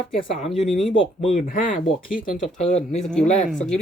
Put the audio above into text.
เกรด3 unit นี้บวก15,000บวก cri จนจบ turn ใน skill แรก skill.